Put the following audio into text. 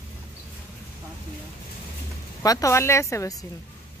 ¿Cuánto vale ese, vecino?